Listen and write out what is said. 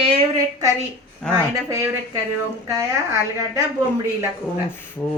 Favourite curry, ఆయన favourite curry వంకాయ ఆలుగడ్డ బొమ్మిడీల కూర.